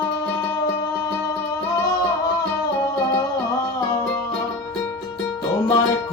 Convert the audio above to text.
তোমার।